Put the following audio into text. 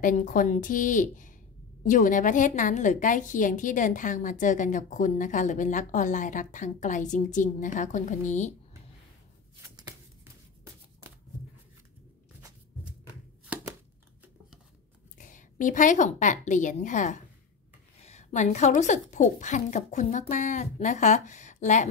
เป็นคนที่ อยู่ในประเทศนั้นหรือใกล้เคียงที่เดินทางมาเจอกันกับคุณนะคะ หรือเป็นรักออนไลน์รักทางไกลจริงๆนะคะ คนคนนี้ มีไพ่ของ8เหรียญค่ะ เหมือนเขารู้สึกผูกพันกับคุณมากๆนะคะ และ